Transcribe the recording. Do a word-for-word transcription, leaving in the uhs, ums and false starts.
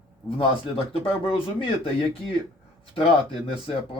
Внаслідок. Тепер ви розумієте, які втрати несе.